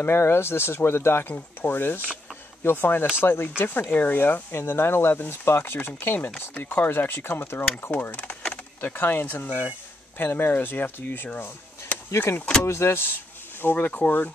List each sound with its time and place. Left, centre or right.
0.0 s speech: left
7.9 s speech: left
11.3 s a sound: left
12.6 s speech: left